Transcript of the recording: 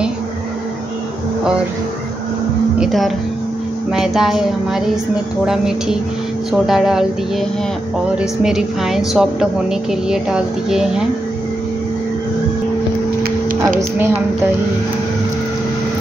और इधर मैदा है हमारे, इसमें थोड़ा मीठी सोडा डाल दिए हैं और इसमें रिफाइन सॉफ्ट होने के लिए डाल दिए हैं। अब इसमें हम दही।